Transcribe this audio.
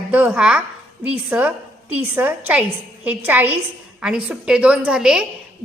10, 20, 30, 40. हे 40 आणि सुट्टे 2 झाले.